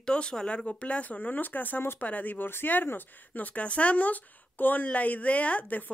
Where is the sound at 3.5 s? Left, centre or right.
Left.